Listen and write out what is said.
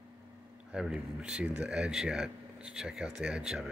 I haven't even seen the edge yet. Let's check out the edge of it.